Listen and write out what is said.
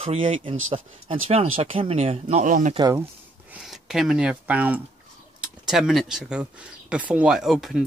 Creating stuff. And to be honest, I came in here not long ago. Came in here about 10 minutes ago before I opened.